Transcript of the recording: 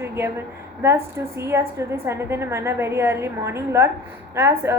Given thus to see us to the Sannidhanam on a very early morning, Lord, as